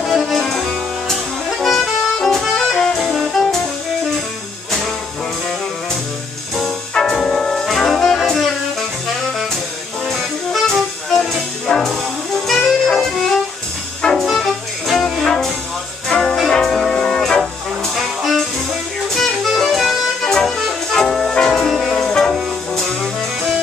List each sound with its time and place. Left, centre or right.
0.0 s music: centre
2.5 s saxophone: centre
4.6 s music: centre
7.0 s jazz: centre
10.0 s music: centre
18.2 s music: centre
21.4 s music: centre
21.6 s music: centre
21.9 s music: centre